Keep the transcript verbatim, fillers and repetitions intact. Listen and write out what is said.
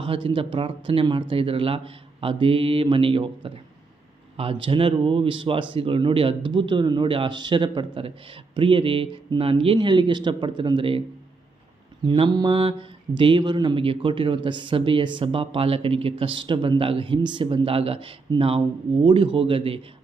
ದಾಹದಿಂದ ಪ್ರಾರ್ಥನೆ ಮಾಡ್ತಾ ಇದ್ರಲ್ಲ, ಅದೇ ಮನೆಗೆ ಹೋಗ್ತಾರೆ. ಆ ಜನರು ವಿಶ್ವಾಸಿಗಳು ನೋಡಿ, ಅದ್ಭುತವನ್ನು ನೋಡಿ ಆಶ್ಚರ್ಯ ಪಡ್ತಾರೆ. ಪ್ರಿಯರೇ, ನಾನು ಏನು ಹೇಳಲಿಕ್ಕೆ ಇಷ್ಟಪಡ್ತೇನೆ ಅಂದರೆ, ನಮ್ಮ ದೇವರು ನಮಗೆ ಕೊಟ್ಟಿರುವಂಥ ಸಭೆಯ ಸಭಾಪಾಲಕನಿಗೆ ಕಷ್ಟ ಬಂದಾಗ, ಹಿಂಸೆ ಬಂದಾಗ ನಾವು ಓಡಿ ಹೋಗದೆ.